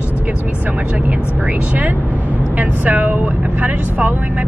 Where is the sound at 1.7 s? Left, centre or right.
Right.